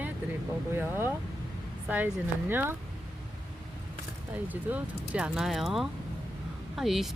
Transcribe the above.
드릴 거고요. 사이즈는요, 사이즈도 적지 않아요. 한 20.